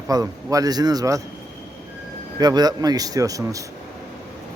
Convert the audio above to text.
Yapalım. Valiziniz var ve bırakmak istiyorsunuz.